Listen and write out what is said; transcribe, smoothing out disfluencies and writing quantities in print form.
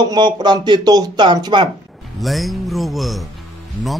មកផ្ដន្ទាទោសតាមច្បាប់។ Land Rover នាំ។